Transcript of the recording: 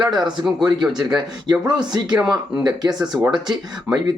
அரசுக்கும் கோரிக்கை வச்சிருக்கேன். எவ்வளோ சீக்கிரமாக இந்த கேசஸ் உடச்சி மைவி.